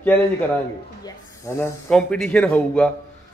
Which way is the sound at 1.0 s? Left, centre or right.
Centre.